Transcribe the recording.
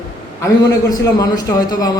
আমি মনে করছিলাম মানুষটা হয়তো বা।